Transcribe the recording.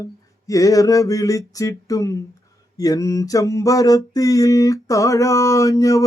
ഏറെ വിളിച്ചിട്ടും എൻ ചെമ്പരത്തിയിൽ താഴാഞ്ഞവ.